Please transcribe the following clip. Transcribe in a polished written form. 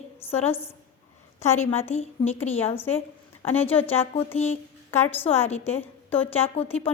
સરસ થાળીમાંથી નીકળી આવશે. અને જો ચાકુથી કાઢશો આ રીતે, તો ચાકુથી પણ.